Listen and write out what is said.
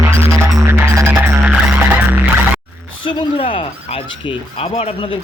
so বন্ধুরা, আজকে আবার আপনাদের